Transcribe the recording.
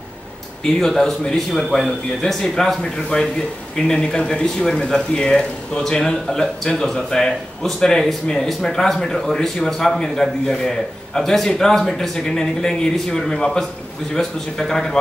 TV होता है उसमें रिसीवर कॉइल होती है। जैसे ही ट्रांसमीटर कॉइल की किरणें निकल कर रिसीवर में जाती है तो चैनल अलग चेंज हो जाता है। उस तरह इसमें ट्रांसमीटर और रिसीवर साथ में लगा दिया गया है। अब जैसे ही ट्रांसमीटर से किरणें निकलेंगी, रिसीवर में वापस किसी वस्तु से टकरा कर।